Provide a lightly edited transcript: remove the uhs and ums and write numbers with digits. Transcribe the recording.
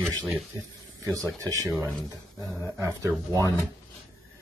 Usually it feels like tissue, and after one